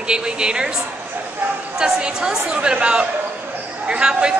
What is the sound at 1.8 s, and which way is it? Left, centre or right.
A woman's voice, centre.